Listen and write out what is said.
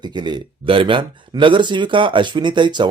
केले. दरम्यान नगरसेविका अश्विनीताई चव्हाण.